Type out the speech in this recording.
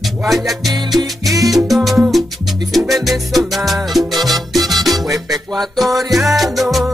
Guayaquil y Quito, dice un venezolano, Huepe ecuatoriano.